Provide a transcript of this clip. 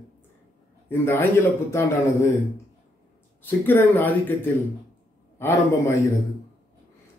இந்த ஆங்கில புத்தாண்டானது சுக்கிரனின் ஆதிக்கத்தில் ஆரம்பமாகிறது.